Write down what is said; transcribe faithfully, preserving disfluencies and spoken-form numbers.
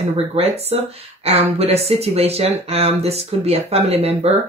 And regrets um, with a situation. Um, this could be a family member.